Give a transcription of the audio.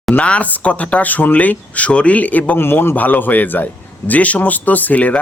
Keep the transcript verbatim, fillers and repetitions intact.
Nurse কথাটা শুনলেই শরীর এবং মন ভালো হয়ে যায়। যে সমস্ত ছেলেরা।